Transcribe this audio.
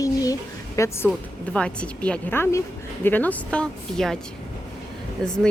Лінії 525 грамів 95.